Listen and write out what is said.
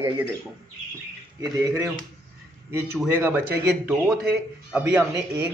ये देखो, ये देख रहे हो, ये चूहे का बच्चा। ये दो थे, अभी हमने एक।